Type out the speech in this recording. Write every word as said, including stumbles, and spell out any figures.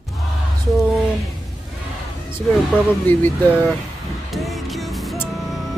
So, siguro probably with the